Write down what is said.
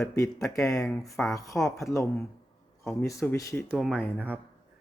ปิดตะแกรงฝาครอบพัดลม ของ Mitsubishi ตัวใหม่นะครับ